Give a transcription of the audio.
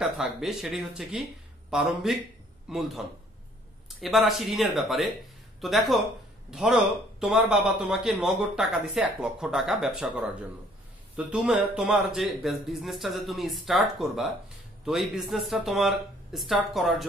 থাকবে সেটাই হচ্ছে কি প্রারম্ভিক মূলধন। এবার আসি ঋণের ব্যাপারে। তো দেখো, ধরো তোমার বাবা তোমাকে নগদ টাকা দিছে 1 লক্ষ টাকা ব্যবসা করার জন্য। তো তুমি তোমার যে বিজনেসটা যে তুমি স্টার্ট করবা, তো এই বিজনেসটা তোমার স্টার্ট করার জন্য।